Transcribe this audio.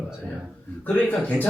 말이에요. 그러니까 괜찮.